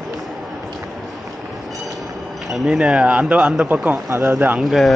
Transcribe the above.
ஐ மீன் அந்த பக்கம், அதாவது அங்கே.